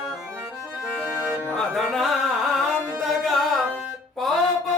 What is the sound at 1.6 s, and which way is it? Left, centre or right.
Music, centre.